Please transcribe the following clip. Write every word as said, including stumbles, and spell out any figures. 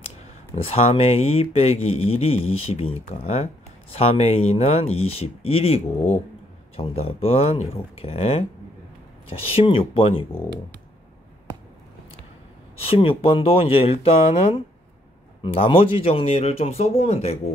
삼의 이 빼기 일이 이십이니까 삼의 이는 이십일이고 정답은 이렇게. 자, 십육 번이고 십육 번도 이제 일단은 나머지 정리를 좀 써보면 되고.